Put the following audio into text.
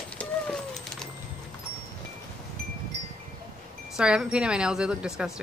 Sorry, I haven't painted my nails. They look disgusting.